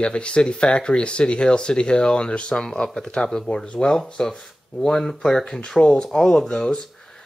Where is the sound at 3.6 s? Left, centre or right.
Left.